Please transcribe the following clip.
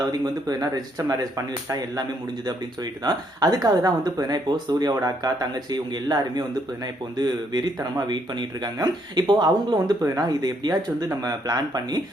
அதாவது இங்க வந்து இப்போ ரெஜிஸ்டர் மேரேஜ் பண்ணி வச்சுட்டா எல்லாமே முடிஞ்சுது அப்படின்னு சொல்லிட்டு தான். அதுக்காக தான் வந்து இப்போ இப்போ சூர்யாவோட அக்கா, தங்கச்சி இவங்க எல்லாருமே வந்து இப்போ இப்போ வந்து வெறித்தனமா வெயிட் பண்ணிட்டு இருக்காங்க. இப்போ அவங்களும் வந்து இப்போ இதை எப்படியாச்சும் வந்து நம்ம பிளான் பண்ணி